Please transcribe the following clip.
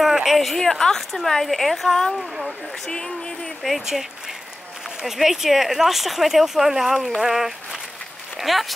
Nou, is hier achter mij de ingang. Hopelijk zien jullie een beetje. Het is een beetje lastig met heel veel aan de hand. Maar Ja.